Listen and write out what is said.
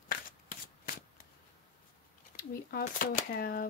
We also have